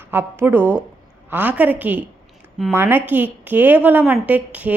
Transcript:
అప్పుడు ఆఖరికి మనకి కేవలం అంటే.